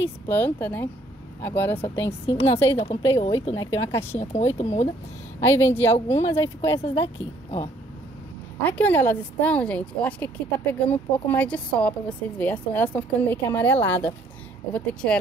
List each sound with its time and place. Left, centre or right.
0.0 s speech: centre
2.2 s a woman's voice: left
3.4 s speech: centre
4.2 s a woman's voice: left
5.4 s speech: centre
5.9 s a woman's voice: left
6.2 s speech: centre
8.6 s speech: centre